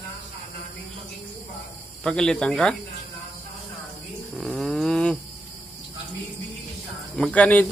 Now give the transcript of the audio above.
Pagalitan ka? Magkano ito?